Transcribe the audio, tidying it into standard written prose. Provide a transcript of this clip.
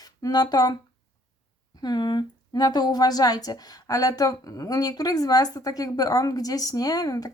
No to na to uważajcie. Ale to u niektórych z Was to tak jakby on gdzieś, nie wiem, tak.